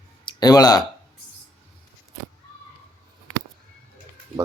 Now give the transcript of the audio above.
ए बाळा.